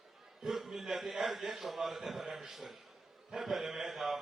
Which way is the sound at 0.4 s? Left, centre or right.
Centre.